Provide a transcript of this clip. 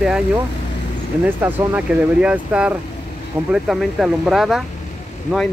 Año en esta zona que debería estar completamente alumbrada, no hay.